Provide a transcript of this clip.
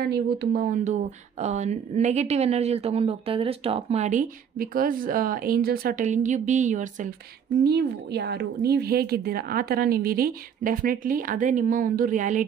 ನೀವು ತುಂಬ ಒಂದು ನೆಗೆಟಿವ್ ಎನರ್ಜಿಲಿ ತೊಗೊಂಡು ಹೋಗ್ತಾ ಇದ್ದರೆ ಸ್ಟಾಪ್ ಮಾಡಿ, because angels are telling you be yourself. ನೀವು ಯಾರು, ನೀವು ಹೇಗಿದ್ದೀರಾ ಆ ಥರ ನೀವಿರಿ. ಡೆಫಿನೆಟ್ಲಿ ಅದೇ ನಿಮ್ಮ ಒಂದು ರಿಯಾಲಿಟಿ.